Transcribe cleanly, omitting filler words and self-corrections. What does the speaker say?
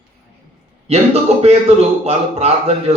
ఎందుకు పేతురు వాళ్ళు ప్రార్థన?